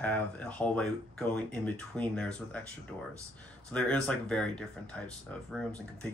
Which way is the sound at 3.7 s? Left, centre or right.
Centre.